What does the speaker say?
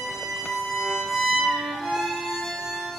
(no speech)